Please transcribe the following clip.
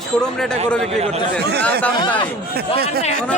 Showroom রেটে গরু বিক্রি করতেছে, যা দাম তাই। কোনো।